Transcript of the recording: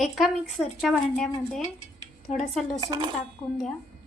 एका मिक्सरच्या भांड्यामध्ये थोडासा लसूण टाकून द्या.